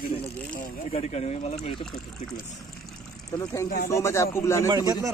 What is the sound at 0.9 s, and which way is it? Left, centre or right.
Speech, left.